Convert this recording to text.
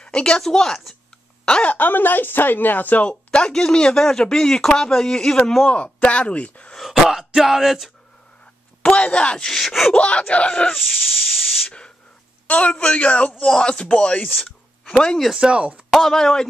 And guess what? I'm a nice type now, so that gives me advantage of beating you crap out of you even more badly. Huh, darn it! Play that! I think I have lost, boys. Blame yourself. Oh, by the way,